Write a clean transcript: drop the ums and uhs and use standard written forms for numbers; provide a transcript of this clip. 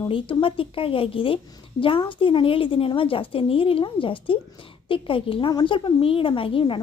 ನೋಡಿ, ತುಂಬ ತಿಕ್ಕಾಗಿ ಆಗಿದೆ. ಜಾಸ್ತಿ ನಾನು ಹೇಳಿದ್ದೀನಿ ಅಲ್ವಾ, ಜಾಸ್ತಿ ನೀರಿಲ್ಲ, ಜಾಸ್ತಿ ತಿಕ್ಕಾಗಿಲ್ಲ, ಒಂದು ಸ್ವಲ್ಪ ಮೀಡಿಯಮ್ ಆಗಿ ನಾನು.